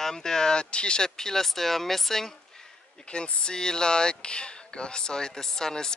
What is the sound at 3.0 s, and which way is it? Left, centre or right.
Speech, left.